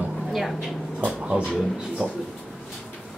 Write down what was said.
Yeah. How's the top?